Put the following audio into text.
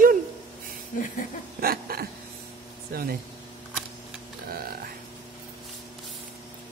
Yun. So ni.